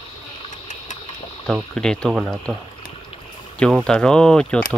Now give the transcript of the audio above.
Tau kwj deg tuaj puag nrad tuaj. Coob tas zog cua tuag.